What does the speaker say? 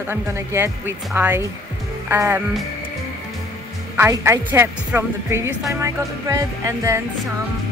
That I'm gonna get, which I kept from the previous time I got the bread, and then some